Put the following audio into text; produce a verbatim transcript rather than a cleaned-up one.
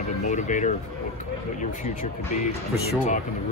Of a motivator of what, what your future could be. I mean, For sure. Talk in the